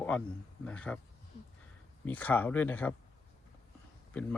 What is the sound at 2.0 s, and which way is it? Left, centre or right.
Speech, centre.